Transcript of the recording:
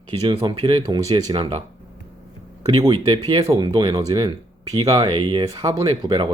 기준선 P를 동시에 지난다. 그리고 이때 P에서 운동 에너지는 B가 A의 4분의 9배라고.